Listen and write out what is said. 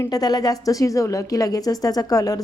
मिनटं त्याला जास्त शिजवलं की लगेचच त्याचा कलर.